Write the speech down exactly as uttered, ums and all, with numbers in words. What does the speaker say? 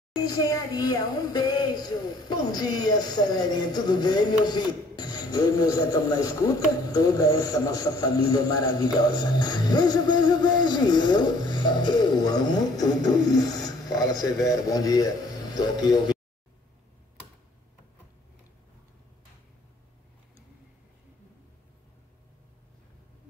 Engenharia. Um beijo. Bom dia, Severinho. Tudo bem, meu filho? Eu e meu Zé estamos na escuta, toda essa nossa família maravilhosa. Beijo, beijo, beijo. Eu, eu amo tudo isso. Fala, Severo, bom dia. Tô aqui ouvindo.